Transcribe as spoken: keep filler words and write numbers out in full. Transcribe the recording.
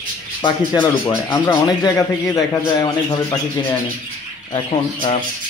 পাখি চেনার উপায়, আমরা অনেক জায়গা থেকে দেখা যায় অনেকভাবে পাখি কিনে আনি। এখন।